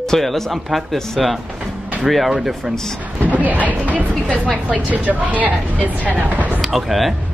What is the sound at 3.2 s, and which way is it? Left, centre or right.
Speech, right.